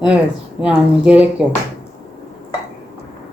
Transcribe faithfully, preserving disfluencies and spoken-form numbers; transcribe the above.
Evet, yani gerek yok.